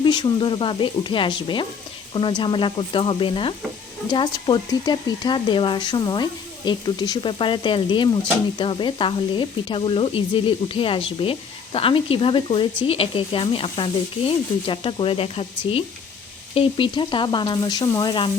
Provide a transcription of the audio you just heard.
খুবই সুন্দরভাবে উঠে আসবে, কোনো ঝামেলা করতে হবে না। জাস্ট প্রতিটা পিঠা দেওয়ার সময় একটু টিস্যু পেপারে তেল দিয়ে মুছে নিতে হবে, তাহলে পিঠাগুলো ইজিলি উঠে আসবে। তো আমি কিভাবে করেছি একে একে আমি আপনাদেরকে দুই চারটা করে দেখাচ্ছি। এই পিঠাটা বানানোর সময় রান্না